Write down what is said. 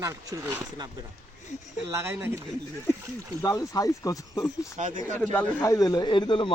নাটক শুরু করে দিচ্ছে, নামবে না, লাগাই নাকি। জালের সাইজ কত? এটা জালের সাইজ হলো, এটা তো হলো।